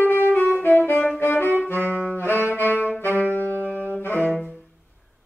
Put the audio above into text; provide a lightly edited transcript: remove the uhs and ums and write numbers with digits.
(no speech)